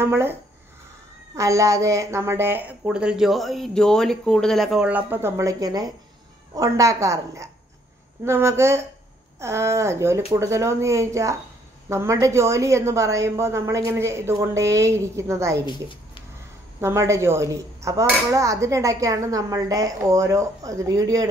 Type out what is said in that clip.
നമ്മൾ അല്ലാതെ നമ്മുടെ കൂടുതൽ ജോലി കൂടുതലൊക്കെ ഉള്ളപ്പോൾ നമ്മളിങ്ങനെ ഉണ്ടാക്കാറില്ല. നമുക്ക് ജോലി കൂടുതലോന്ന് ചോദിച്ചാൽ നമ്മുടെ ജോലി എന്ന് പറയുമ്പോൾ നമ്മളിങ്ങനെ ചെയ്തുകൊണ്ടേയിരിക്കുന്നതായിരിക്കും നമ്മുടെ ജോലി. അപ്പോൾ നമ്മൾ അതിനിടയ്ക്കാണ് നമ്മളുടെ ഓരോ വീഡിയോ.